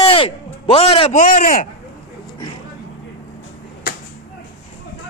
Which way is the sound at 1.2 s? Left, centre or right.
Left.